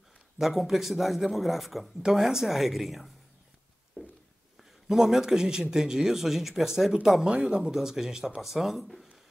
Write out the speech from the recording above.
da complexidade demográfica. Então essa é a regrinha. No momento que a gente entende isso, a gente percebe o tamanho da mudança que a gente está passando.